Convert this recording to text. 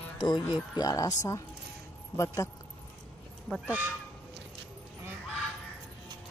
तो ये प्यारा सा बतख।